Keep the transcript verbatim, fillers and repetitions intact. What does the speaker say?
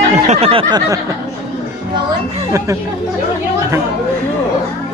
You want one?